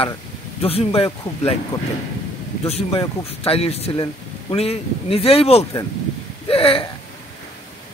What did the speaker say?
আর জসিম ভাইও খুব লাইক করতেন, জসিম ভাইও খুব স্টাইলিশ ছিলেন। উনি নিজেই বলতেন যে।